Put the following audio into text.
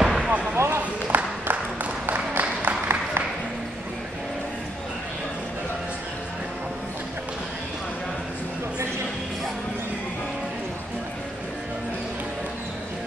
Come over.